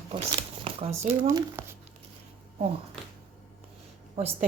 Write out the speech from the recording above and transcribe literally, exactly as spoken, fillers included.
Ось показую вам. О, ось.